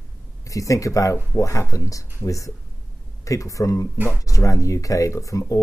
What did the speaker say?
If you think about what happened with people from not just around the UK, but from all